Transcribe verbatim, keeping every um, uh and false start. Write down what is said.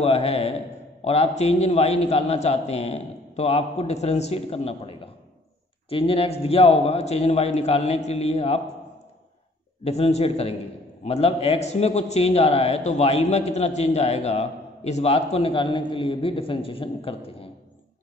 हुआ है और आप change in Y निकालना चाहते हैं तो आपको डिफ्रेंशिएट करना पड़ेगा। Change in x दिया होगा, change in Y निकालने के लिए आप डिफ्रेंशिएट करेंगे। मतलब एक्स में कुछ चेंज आ रहा है तो वाई में कितना चेंज आएगा, इस बात को निकालने के लिए भी डिफ्रेंशिएशन करते हैं।